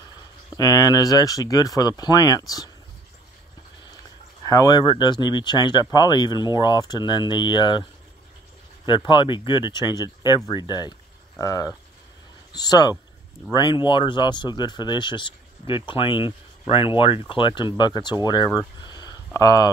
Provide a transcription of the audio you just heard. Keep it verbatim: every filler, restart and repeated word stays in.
And is actually good for the plants. However, it does need to be changed out probably even more often than the, uh, it'd probably be good to change it every day. Uh, so, rainwater is also good for this. Just good, clean rainwater you collect in buckets or whatever. Uh,